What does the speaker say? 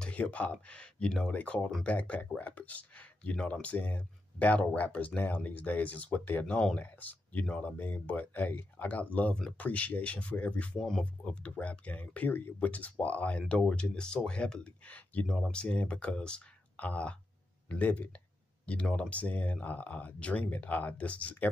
To hip hop, you know, they call them backpack rappers. You know what I'm saying? Battle rappers now these days is what they're known as. You know what I mean? But hey, I got love and appreciation for every form of the rap game, period, which is why I indulge in it so heavily. You know what I'm saying? Because I live it. You know what I'm saying? I dream it. This is